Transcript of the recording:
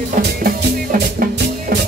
(no speech)